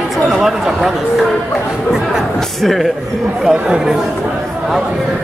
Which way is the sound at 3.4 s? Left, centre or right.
Centre.